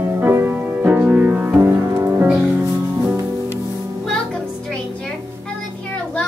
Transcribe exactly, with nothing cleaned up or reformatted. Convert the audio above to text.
Welcome, stranger. I live here alone.